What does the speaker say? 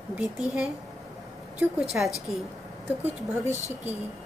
बीती हैं, जो कुछ आज की तो कुछ भविष्य की।